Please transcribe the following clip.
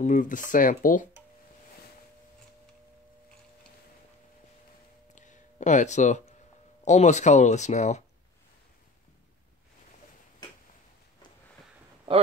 Remove the sample. Alright, so almost colorless now.